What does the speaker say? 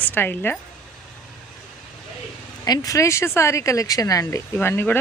Style and fresh sari collection అండి ఇవన్నీ కూడా.